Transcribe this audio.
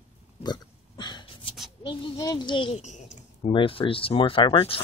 You ready for some more fireworks?